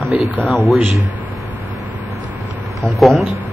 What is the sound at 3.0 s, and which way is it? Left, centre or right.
Speech, centre.